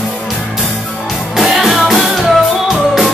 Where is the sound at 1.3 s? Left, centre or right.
Centre.